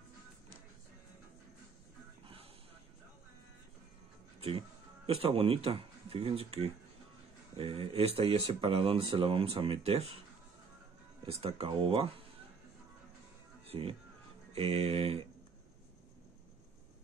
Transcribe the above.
Sí, está bonita. Fíjense que esta ya sé para dónde se la vamos a meter. Esta caoba. Sí.